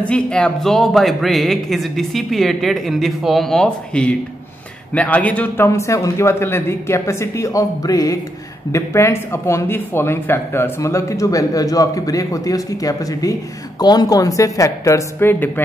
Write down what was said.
Energy absorbed by brake is dissipated in the form of heat. मैं आगे जो terms हैं उनकी बात कर लेते हैं। Capacity of brake depends upon the following factors, मतलब कि जो आपकी ब्रेक होती है उसकी कैपेसिटी कौन कौन से फैक्टर्स पे डिपेंड।